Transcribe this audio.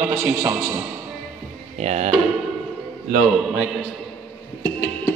Malakas yung sounds niya. Yan. Low, mic testing.